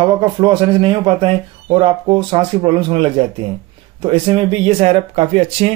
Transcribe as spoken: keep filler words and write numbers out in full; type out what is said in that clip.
हवा का फ्लो आसानी से नहीं हो पाता है और आपको सांस की प्रॉब्लम्स होने लग जाती हैं। तो ऐसे में भी ये सायरप काफ़ी अच्छे हैं।